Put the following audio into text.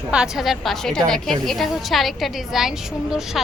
5500। এটা দেখেন, এটা হচ্ছে আরেকটা ডিজাইন, সুন্দর।